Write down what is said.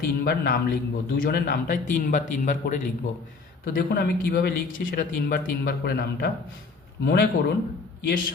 তিনবার নাম লিখব, দুজনের নামটাই তিনবার তিনবার করে লিখব। তো দেখুন আমি কিভাবে লিখছি সেটা তিনবার তিনবার করে নামটা। মনে করুন এর।